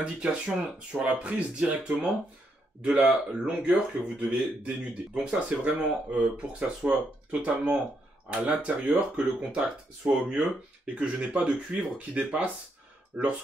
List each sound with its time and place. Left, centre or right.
0.0 s speech: centre